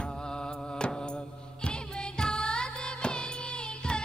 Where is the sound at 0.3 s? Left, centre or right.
Left.